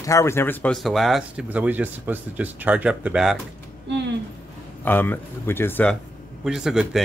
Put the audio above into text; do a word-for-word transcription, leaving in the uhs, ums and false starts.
Tower was never supposed to last. It was always just supposed to just charge up the back, Mm. um, which is uh, which is a good thing.